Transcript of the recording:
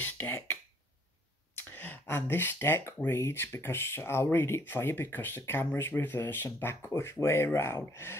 Deck. And this deck reads, because I'll read it for you because the camera's reverse and backwards way around.